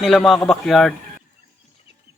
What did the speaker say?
Nila mga kabakyard.